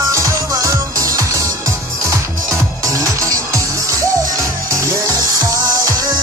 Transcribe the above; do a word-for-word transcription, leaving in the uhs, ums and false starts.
Around me. Let me, let it fire.